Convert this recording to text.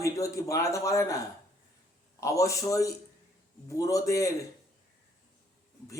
Video কি বানাতে পারে না? অবশ্যই বুড়োদের।